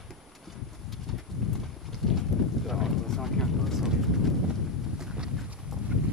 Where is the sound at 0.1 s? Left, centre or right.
Centre.